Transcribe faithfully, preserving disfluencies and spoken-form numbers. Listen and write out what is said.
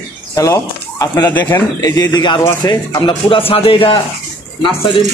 Hello, আপনারা দেখেন এই যে এদিকে আরো আছে, আমরা পুরা ছাদে এটা নার্সারি।